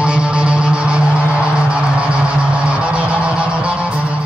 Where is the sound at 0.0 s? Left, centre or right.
Right.